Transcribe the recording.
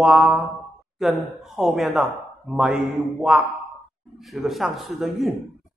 哇跟后面的迷惑是个相似的韵。